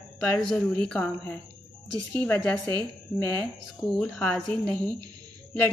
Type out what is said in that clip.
पर ज़रूरी काम है, जिसकी वजह से मैं स्कूल हाजिर नहीं।